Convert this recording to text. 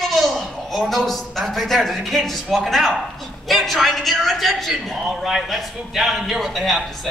Oh, no, that's right there. There's a kid just walking out. They're trying to get our attention. All right, let's swoop down and hear what they have to say.